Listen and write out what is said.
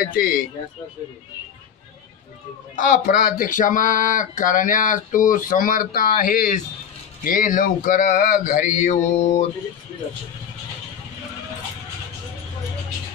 ते अपराध क्षमा करण्यास तू समर्थ आहेस, ते लवकर घरी येऊत.